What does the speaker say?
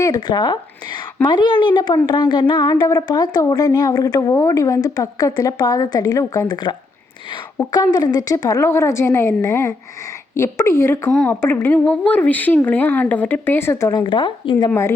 இருக்கிறா. மரியாள் என்ன பண்ணுறாங்கன்னா, ஆண்டவரை பார்த்த உடனே அவர்கிட்ட ஓடி வந்து பக்கத்தில் பாதத்தடியில் உட்காந்துக்கிறா. உட்காந்துருந்துட்டு பரலோகராஜ்யம்னா என்ன, எப்படி இருக்கும், அப்படி இப்படின்னு ஒவ்வொரு விஷயங்களையும் ஆண்டவர்கிட்ட பேச தொடங்குறா இந்த மாதிரி.